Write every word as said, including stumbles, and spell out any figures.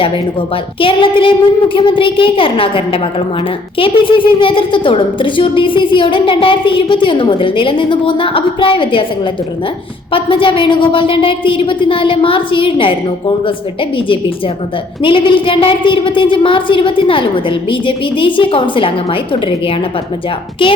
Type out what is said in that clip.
വേണുഗോപാൽ. കേരളത്തിലെ മുൻ മുഖ്യമന്ത്രി K കരുണാകരന്റെ മകളുമാണ്. K P C C നേതൃത്വത്തോടും Thrissur D C സിയോടും രണ്ടായിരത്തി ഇരുപത്തിയൊന്ന് മുതൽ നിലനിന്നു പോന്ന അഭിപ്രായ വ്യത്യാസങ്ങളെ തുടർന്ന് പത്മജ വേണുഗോപാൽ രണ്ടായിരത്തി ഇരുപത്തിനാല് മാർച്ച് ഏഴിനായിരുന്നു കോൺഗ്രസ് വിട്ട് ബി ജെ പിയിൽ ചേർന്നത്. നിലവിൽ രണ്ടായിരത്തി ഇരുപത്തിയഞ്ച് മാർച്ച് ഇരുപത്തിനാല് മുതൽ B J P ദേശീയ കൗൺസിൽ അംഗമായി തുടരുകയാണ് പത്മജ.